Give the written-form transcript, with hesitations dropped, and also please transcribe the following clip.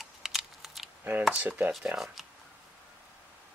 And sit that down.